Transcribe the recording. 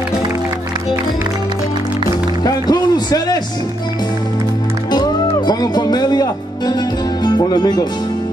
Cancún, ustedes, con la familia, con amigos.